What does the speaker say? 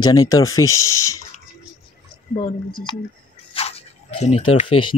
Janitor fish. Janitor fish.